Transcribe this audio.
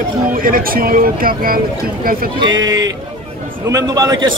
Pou eleksyon yo ki pral fèt yo? E nou menm nou pa nan kesyon.